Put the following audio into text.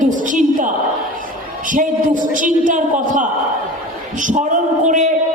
দুশ্চিন্তা, সেই দুশ্চিন্তার কথা স্মরণ করে।